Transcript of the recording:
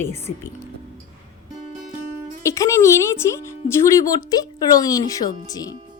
Recipe. এখানে নিয়ে নিয়েছি ঝুড়ি ভর্তি রঙিন সবজি।